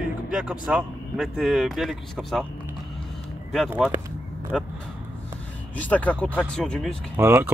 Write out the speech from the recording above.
Bien comme ça, mettez bien les cuisses comme ça, bien droite, hop. Juste avec la contraction du muscle. Voilà.